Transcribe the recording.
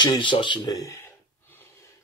Jesus' name.